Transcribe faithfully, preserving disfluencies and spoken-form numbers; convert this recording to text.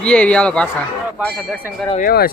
એ હાલો પાછા પાછા દર્શન કરાવવા એવા.